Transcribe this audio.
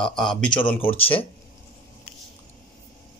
বিচরণ করছে।